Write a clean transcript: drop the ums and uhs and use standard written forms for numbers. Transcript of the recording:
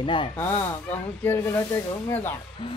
नहि? हाँ, कहूँ चलि गेल होतै घूमे ला।